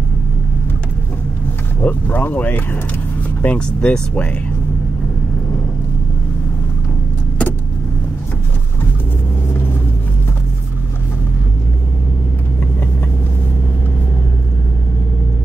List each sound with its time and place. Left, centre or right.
1.8 s speech: left
3.4 s speech: centre